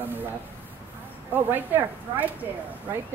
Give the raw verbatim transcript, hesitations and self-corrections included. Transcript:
On the left. Oh, right there. Right there. Right there.